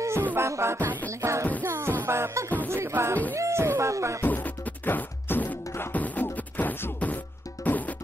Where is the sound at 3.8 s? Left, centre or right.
Right.